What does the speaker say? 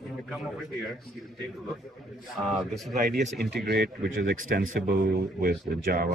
If you come over here, you take a look. This is IDS Integrate, which is extensible with Java.